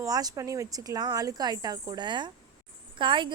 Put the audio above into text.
Wash பண்ணி வச்சுக்கலாம், அழுக்காயிட்டா கூட. காய்கறி.